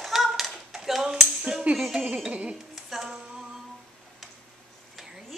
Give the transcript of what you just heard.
Pop goes the weasel. There he